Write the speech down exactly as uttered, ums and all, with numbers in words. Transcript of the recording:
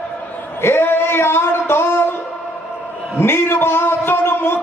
এই আট দল নির্বাচন।